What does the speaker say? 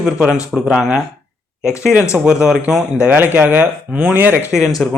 Preference கொடுக்குறாங்க. எக்ஸ்பீரியன்ஸை பொறுத்த வரைக்கும் இந்த வேலைக்காக 3 இயர் எக்ஸ்பீரியன்ஸ் இருக்கணும்.